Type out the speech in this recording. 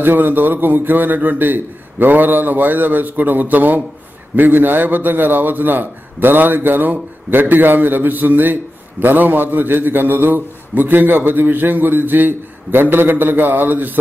సాధ్యమైనంత వరకు ముఖ్యమైనటువంటి వ్యవహారాలను వాయిదా వేసుకోవడం ఉత్తమం. మీకు న్యాయబద్ధంగా రావాల్సిన ధనానికి గాను గట్టిగా హామీ లభిస్తుంది. ధనం మాత్రం చేతికి అందదు. ముఖ్యంగా ప్రతి విషయం గురించి గంటలు గంటలుగా ఆలోచిస్తారు.